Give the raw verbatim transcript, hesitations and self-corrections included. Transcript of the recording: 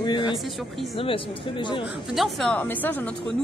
Oui, oui. Assez surprise. Non mais elles sont très B G. Hein. Venez, on fait un message à notre